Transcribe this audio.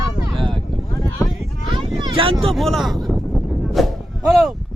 জ্যান্ত ভোলা। হ্যালো।